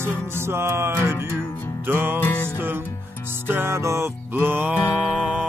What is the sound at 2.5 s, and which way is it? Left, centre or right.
Music, right.